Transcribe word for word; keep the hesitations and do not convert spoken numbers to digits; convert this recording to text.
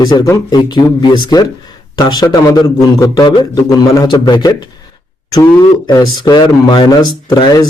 এরকম এ cube B square, তার সাথে আমাদের গুণ করতে হবে। তো গুণ মানে হচ্ছে bracket two square minus thrice.